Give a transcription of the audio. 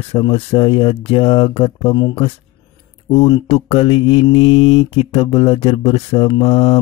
Bersama saya Jagat Pamungkas. Untuk kali ini kita belajar bersama.